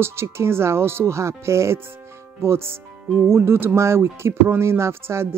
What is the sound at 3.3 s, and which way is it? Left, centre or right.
Speech, right.